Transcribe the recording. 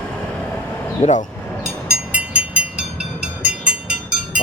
Bitaw.